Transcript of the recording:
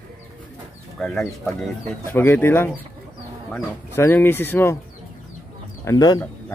Bukan lang spaghetti. Spaghetti lang. Manok. Saan yung misis mo? Andon?